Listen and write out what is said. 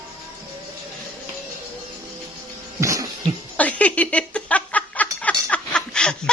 Ang init.